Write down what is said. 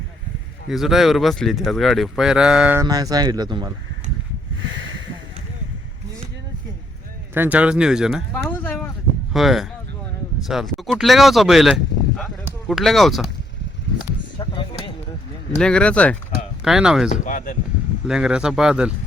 हिचं ड्रायव्हर बसली ती आज गाडी. पैरा नाही सांगितलं तुम्हाला, त्यांच्याकडेच नियोजन आहे. होय, चालतं. कुठल्या गावचा बैल आहे? कुठल्या गावचा? लेंगऱ्याचा आहे. काय नाव ह्याचं? लेंगऱ्याचा बादल.